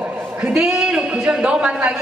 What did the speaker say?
그대로 그전 너 만나기.